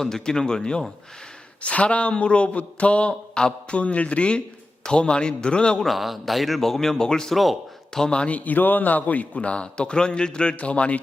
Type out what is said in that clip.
느끼는 건요, 사람으로부터 아픈 일들이 더 많이 늘어나구나. 나이를 먹으면 먹을수록 더 많이 일어나고 있구나. 또 그런 일들을 더 많이